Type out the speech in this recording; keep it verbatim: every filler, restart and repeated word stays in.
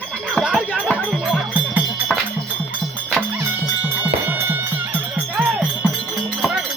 யாருக்கு யாரா?